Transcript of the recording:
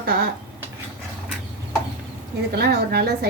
இதுக்கெல்லாம் ஒரு நல்ல.